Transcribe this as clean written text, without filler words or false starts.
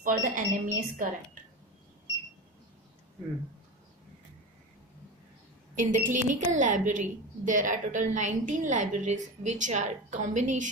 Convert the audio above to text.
For the NMES current. In the clinical library, there are total 19 libraries which are combination.